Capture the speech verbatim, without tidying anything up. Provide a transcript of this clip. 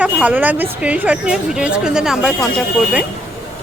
ভালো লাগবে স্ক্রিনশট নিয়ে ভিডিও স্ক্রিনে নাম্বার কন্ট্যাক্ট করবেন।